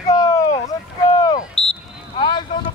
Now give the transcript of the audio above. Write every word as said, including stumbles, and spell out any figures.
Go! Let's go! Eyes on the